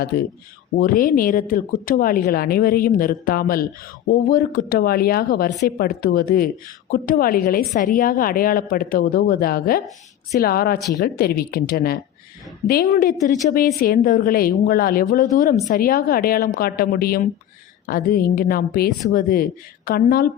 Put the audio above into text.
ஒரே நேரத்தில் குற்றவாளிகள் அனைவரையும் நிறுத்தாமல் ஒவ்வொரு குற்றவாளியாக வரிசைப்படுத்துவது குற்றவாளிகளை சரியாக அடையாளப்படுத்த உதவுவதாக சில ஆராய்ச்சிகள் தெரிவிக்கின்றன. தேவனுடைய திருச்சபையை சேர்ந்தவர்களை உங்களால் எவ்வளவு தூரம் சரியாக அடையாளம் காட்ட முடியும்? அது இங்கு நாம் பேசுவது கண்ணால்.